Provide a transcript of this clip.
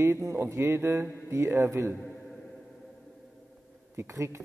Jeden und jede, die er will. Die kriegt.